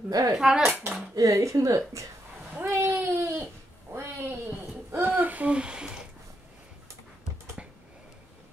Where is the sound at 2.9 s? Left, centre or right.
Right; by 6.0 s centre.